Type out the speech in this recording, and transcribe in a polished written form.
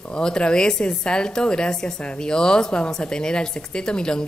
Otra vez en Salto, gracias a Dios, vamos a tener al Sexteto Milonguero.